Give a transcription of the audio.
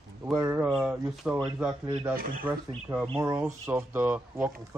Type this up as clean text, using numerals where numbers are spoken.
Where you saw exactly that interesting murals of the local.